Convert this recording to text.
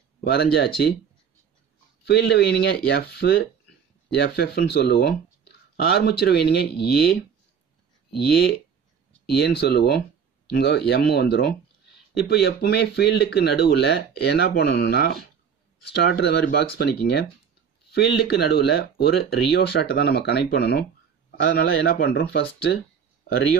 வரைஞ்சாச்சு. Field வைண்டிங்கை F எஃப்எஃப்னு சொல்லுவோம். Armature வைண்டிங்கை ஏ ஏ ஏன்னு சொல்லுவோம். இங்கே எம் வந்துடும். இப்போ எப்பவுமே ஃபீல்டுக்கு நடுவில் என்ன பண்ணணும்னா ஸ்டார்டர் மாதிரி பாக்ஸ் பண்ணிக்கிங்க. ஃபீல்டுக்கு நடுவில் ஒரு ரியோஸ்டாட்டை தான் நம்ம கனெக்ட் பண்ணணும். அதனால் என்ன பண்ணுறோம், ஃபஸ்ட்டு ரியோ.